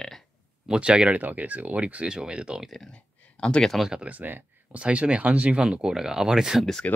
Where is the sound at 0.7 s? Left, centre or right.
Right.